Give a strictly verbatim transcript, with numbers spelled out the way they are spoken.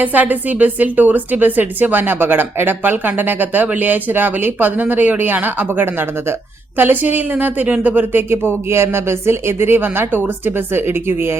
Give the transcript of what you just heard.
S R T C ബസ്സിൽ tourist bus ഇടിച്ച് വൻ അപകടം. എടപ്പാൾ കണ്ടനകത്ത് വെള്ളിയാഴ്ച രാവിലെ പതിനൊന്നരയോടെയാണ് അപകടം നടന്നത്. തലശ്ശേരിയിൽ നിന്ന് തിരുവനന്തപുരത്തേക്ക് പോവുകയായിരുന്ന ബസ്സിൽ എതിരെ വന്ന ടൂറിസ്റ്റ് ബസ് ഇടിക്കുകയായിരുന്നു.